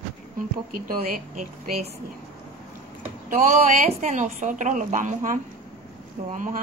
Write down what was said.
Un poquito de especia. Todo este nosotros lo vamos a